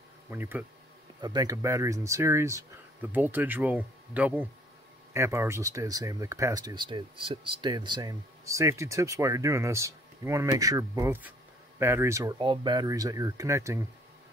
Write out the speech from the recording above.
When you put a bank of batteries in series, the voltage will double, amp hours will stay the same, the capacity will stay the same. Safety tips while you're doing this, you want to make sure both batteries or all batteries that you're connecting